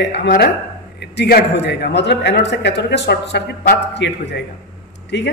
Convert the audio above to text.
हमारा ट्रिगर्ड हो जाएगा, मतलब एनोड से कैथोड का short circuit path create हो जाएगा, ठीक है।